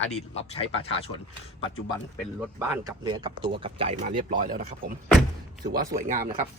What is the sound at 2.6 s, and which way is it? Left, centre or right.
Speech, centre.